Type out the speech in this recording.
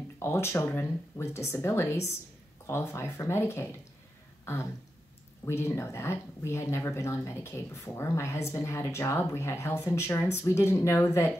All children with disabilities qualify for Medicaid. We didn't know that. We had never been on Medicaid before. My husband had a job. We had health insurance. We didn't know that.